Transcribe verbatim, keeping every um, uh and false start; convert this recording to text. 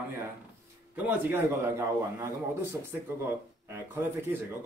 咁樣。咁我自己去過兩屆奧運啦，咁我都熟悉嗰個誒 qualification 嗰個。